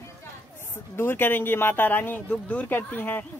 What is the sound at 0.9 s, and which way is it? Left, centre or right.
Speech, left.